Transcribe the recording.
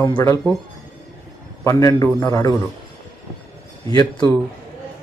వెడల్పు 12.5 అడుగులు, ఎత్తు.